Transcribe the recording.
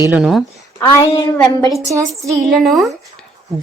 స్త్రీలను ఆయనను వెంబడించిన స్త్రీలను.